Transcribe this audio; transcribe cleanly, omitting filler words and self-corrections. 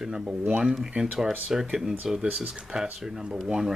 Number 1 into our circuit, and so this is capacitor number 1.